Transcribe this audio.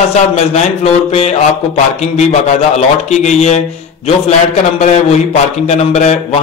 साथ मेज़नाइन फ्लोर पे आपको पार्किंग भी बाकायदा अलॉट की गई है। जो फ्लैट का नंबर है वही पार्किंग का नंबर है।